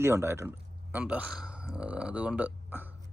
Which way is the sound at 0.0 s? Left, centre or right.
Centre.